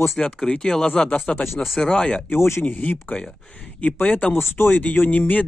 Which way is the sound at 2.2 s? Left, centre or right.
Left.